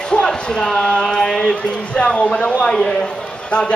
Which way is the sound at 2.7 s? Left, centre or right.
Centre.